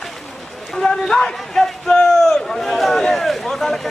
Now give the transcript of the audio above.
నాయకత్వం.